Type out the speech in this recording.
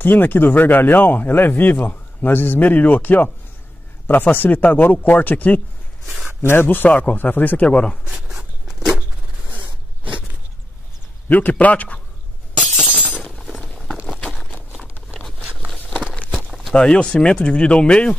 Quina aqui do vergalhão, ela é viva. Nós esmerilhou aqui, ó, para facilitar agora o corte aqui, né, do saco, ó. Você vai fazer isso aqui agora, ó. Viu que prático? Tá aí o cimento dividido ao meio.